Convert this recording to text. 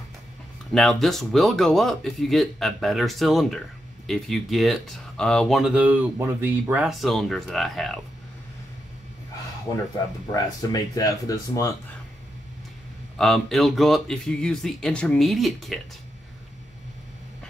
Now this will go up if you get a better cylinder. If you get one of the brass cylinders that I have. I wonder if I have the brass to make that for this month. It'll go up if you use the intermediate kit.